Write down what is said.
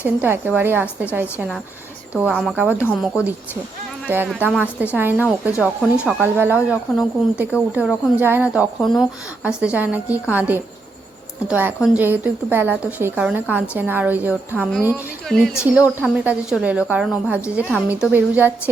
তো একেবারেই আসতে চাইছে না, তো আমাকে আবার ধমকও দিচ্ছে, তো একদম আসতে চায় না। ওকে যখনই সকালবেলাও যখন ও ঘুম থেকে উঠে ওরকম যায় না, তখনও আসতে চায় না, কি কাঁদে। তো এখন যেহেতু একটু বেলা, তো সেই কারণে কাঁদছে না। আর ওই যে ওর ঠাম্মি নিচ্ছিল, ওর ঠাম্মির কাছে চলে এলো, কারণ ও ভাবছে যে ঠাম্মি তো বেরু যাচ্ছে।